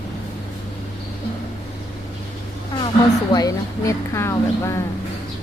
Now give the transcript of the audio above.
ข้าวก็สวยนะเม็ดข้าวแบบว่า